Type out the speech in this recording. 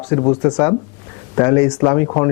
তাফসীর বুঝতে চান তাহলে ইসলামিক।